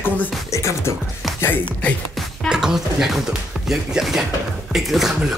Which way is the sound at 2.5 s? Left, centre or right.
Centre.